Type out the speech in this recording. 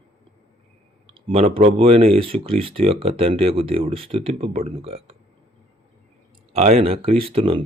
మన ప్రభు అయిన యేసుక్రీస్తు యొక్క తండ్రి యొక్క దేవుడు స్తుతింపబడునుగాక. ఆయన క్రీస్తునందు.